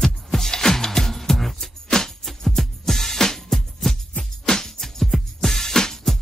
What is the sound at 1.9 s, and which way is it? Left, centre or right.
Music, centre.